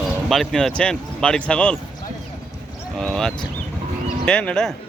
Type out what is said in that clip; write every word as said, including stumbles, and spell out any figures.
বাড়িতে নিয়ে যাচ্ছেন? বাড়ির ছাগল? ও আচ্ছা, দেন এটা।